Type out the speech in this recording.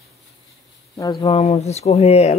Nós vamos escorrer ela.